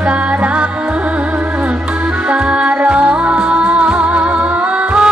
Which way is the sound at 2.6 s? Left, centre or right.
Right.